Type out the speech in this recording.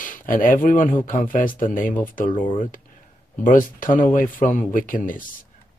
And everyone who confesses the name of the Lord must turn away from wickedness.